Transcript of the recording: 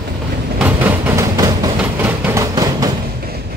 (no speech)